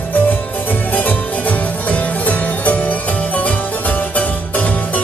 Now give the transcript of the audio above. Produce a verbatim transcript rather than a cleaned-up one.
(no speech)